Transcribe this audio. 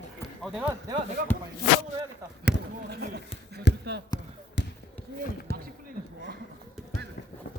내가 코치 전담으로 해야겠다. 좋다. 낚시 플레이가 좋아.